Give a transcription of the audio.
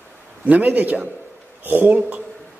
Nima edi ekan? Xulq.